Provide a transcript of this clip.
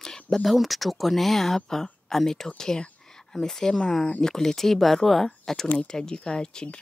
Baba, huyu mtoto uko na yeye hapa ametokea. Amesema nikuletee hii barua ati unahitajika Children.